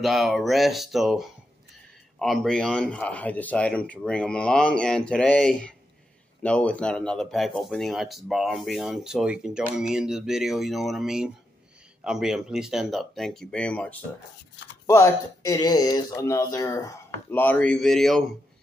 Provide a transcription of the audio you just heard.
Arrest, so Umbreon, I decided to bring him along. And today, no, it's not another pack opening. I just brought Umbreon so he can join me in this video, you know what I mean? Umbreon, please stand up. Thank you very much, sir. But it is another lottery video.